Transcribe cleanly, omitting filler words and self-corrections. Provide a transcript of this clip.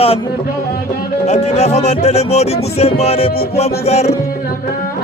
Ak ki nga xamante ne moo di Moussé Mané bu Bambougar.